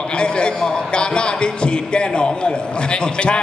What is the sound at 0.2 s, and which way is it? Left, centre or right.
A man's voice, left.